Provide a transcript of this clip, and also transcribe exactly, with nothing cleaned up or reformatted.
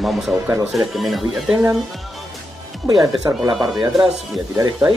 Vamos a buscar los héroes que menos vida tengan. Voy a empezar por la parte de atrás, voy a tirar esto ahí.